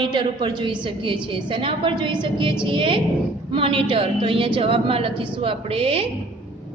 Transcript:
Monitor ઉપર જોઈ શકીએ છીએ. શેના ઉપર જોઈ શકીએ છીએ? મોનિટર. તો અહીંયા જવાબમાં લખીશું આપણે.